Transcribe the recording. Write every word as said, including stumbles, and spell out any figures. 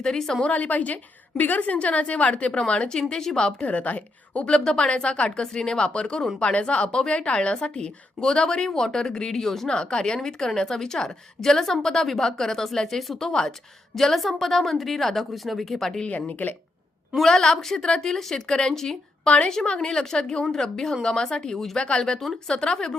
तरी समोर आली पाहिजे. बिगर सिंचनाचे वाढते प्रमाण चिंतेची बाब ठरत आहे. उपलब्ध पाण्याचा काटकसरीने वापर करून पाण्याचा अपव्यय टाळण्यासाठी गोदावरी वॉटर ग्रीड योजना कार्यान्वित करण्याचा विचार जलसंपदा विभाग करत असल्याचे सुतोवाच जलसंपदा मंत्री राधाकृष्ण विखे पाटील यांनी केले. मुळा लाभ क्षेत्रातील शेतकऱ्यांची पाण्याची मागणी लक्षात घेऊन रब्बी हंगामासाठी उजव्या कालव्यातून सतरा फेब्रुवारी.